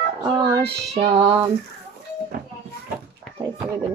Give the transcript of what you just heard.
Așa. Hai să vedem.